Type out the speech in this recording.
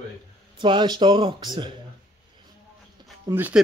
Zwei Starrachsen. Und ist der